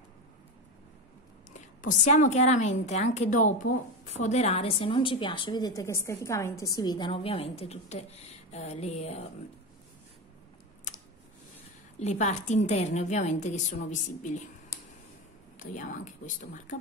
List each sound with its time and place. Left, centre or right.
1.5 s a woman's voice: left
12.0 s a woman's voice: left
15.6 s speech: left